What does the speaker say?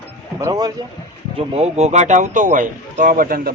બરોબર છે? જો બહુ ઘોઘાટ આવતો હોય તો આ બટન.